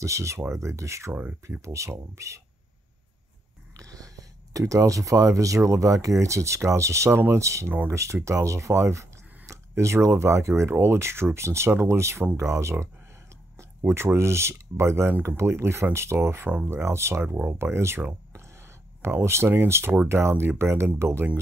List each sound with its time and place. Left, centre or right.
0.0 s speech: right
1.1 s speech: right
1.6 s speech: right
3.7 s speech: right
7.1 s speech: right
16.2 s speech: right
18.3 s a sound: right
20.1 s speech: right